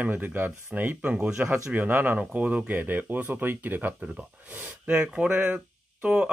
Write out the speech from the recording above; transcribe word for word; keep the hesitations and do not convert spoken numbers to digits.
イムがですね、いっぷんごじゅうはちびょうななの高時計で大外一気で勝ってると。で、これと、